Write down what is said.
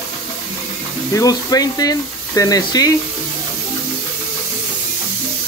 Eagles Painting, Tennessee.